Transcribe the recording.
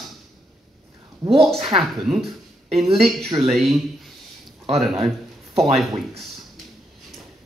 What's happened in literally, I don't know, 5 weeks?